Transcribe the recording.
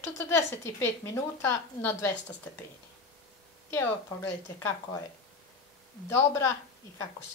45 minuta na 200 stepeni. I evo pogledajte kako je dobra i kako se